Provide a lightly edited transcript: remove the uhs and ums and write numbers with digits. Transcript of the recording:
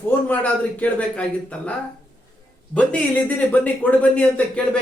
Phone ಮಾಡಾದ್ರೂ ಕೇಳಬೇಕಾಗಿತ್ತಲ್ಲ, ಬನ್ನಿ ಇಲ್ಲಿದ್ದೀನಿ ಬನ್ನಿ ಕೊಡು ಬನ್ನಿ ಅಂತ ಕೇಳಬೇಕು.